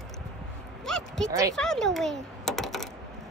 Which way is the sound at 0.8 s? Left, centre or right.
Centre.